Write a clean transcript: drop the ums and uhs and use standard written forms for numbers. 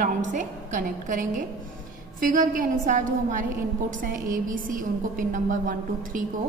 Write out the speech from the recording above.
Ground से connect करेंगे। Figure के अनुसार जो हमारे इनपुट्स हैं ABC, उनको पिन नंबर 1, 2, 3 को।